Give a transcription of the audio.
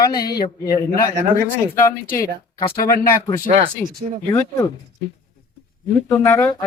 ఎన్నో సంవత్సరాల నుంచి కష్టపడిన కృషి చేసి యూత్ ఉన్నారు.